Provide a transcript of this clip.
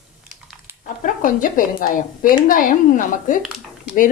அப்புறம் கொஞ்சம் பெருங்காயம். பெருங்காயம் நமக்கு வெறும்